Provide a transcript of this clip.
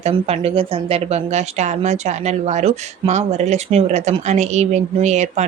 పండుగ సందర్భంగా స్టార్ మా ఛానల్ వారు మా వరలక్ష్మి వ్రతం అనే ఈవెంట్ను ఏర్పాటు.